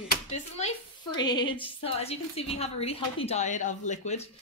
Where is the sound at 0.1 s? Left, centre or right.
Centre.